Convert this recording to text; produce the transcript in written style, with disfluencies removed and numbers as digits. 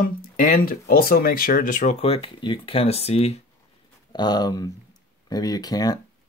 And also make sure, just real quick, you can kind of see, maybe you can't.